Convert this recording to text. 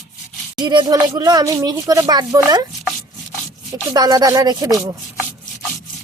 জিরে ধনেগুলো আমি মিহি করে বাটবো না, একটু দানা দানা রেখে দেবো।